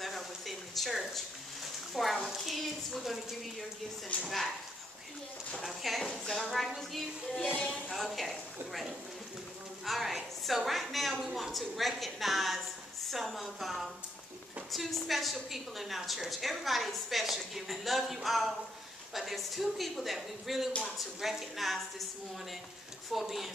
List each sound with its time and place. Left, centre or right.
0.0 s a sound: centre
2.2 s a woman's voice: centre
5.6 s a woman's voice: centre
7.5 s speech: centre
7.9 s a woman's voice: centre
9.8 s a woman's voice: centre
23.1 s a woman's voice: centre